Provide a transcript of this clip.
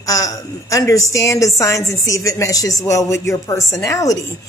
understand the signs and see if it meshes well with your personality.